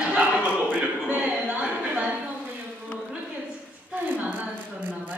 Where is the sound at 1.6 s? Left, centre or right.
Centre.